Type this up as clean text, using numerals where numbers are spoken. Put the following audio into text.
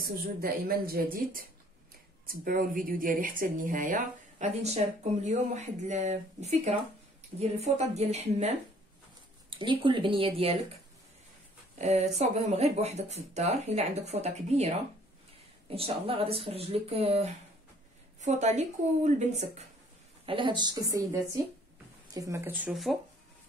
سجود دائما الجديد، تبعوا الفيديو ديالي حتى النهاية. غادي نشارككم اليوم واحد الفكرة ديال الفوطه ديال الحمام لكل بنيه ديالك، تصاوبهم غير بوحدك في الدار. الا عندك فوطه كبيرة ان شاء الله غادي تخرج لك فوطه ليك ولبنتك على هذا الشكل سيداتي كيف ما كتشوفوا.